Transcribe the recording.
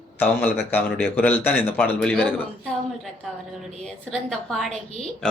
தவமலர் அக்காவினுடைய குரல் தான் இந்த பாடல் வெளிவருகிறது. தவமலர் அக்கா அவர்களுடைய சிறந்த பாடகி.